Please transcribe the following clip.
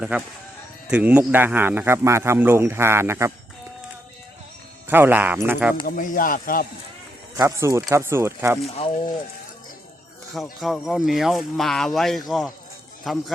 นะครับ ถึงมุกดาหารนะครับ มาทำโรงทานนะครับ ข้าวหลามนะครับ มันก็ไม่ยากครับ ครับสูตรครับสูตรครับ เอาข้าวเหนียวมาไว้ก็ทำ